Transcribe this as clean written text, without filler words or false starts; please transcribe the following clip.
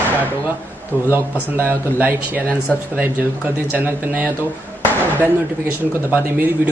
Start होगा। तो vlog पसंद आया हो तो like share and subscribe जरूर कर दें। चैनल पर नए हैं तो और बेल नोटिफिकेशन को दबा दें मेरी वीडियो।